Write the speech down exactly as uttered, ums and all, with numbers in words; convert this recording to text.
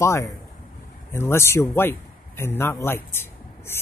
Fired unless you're white and not liked.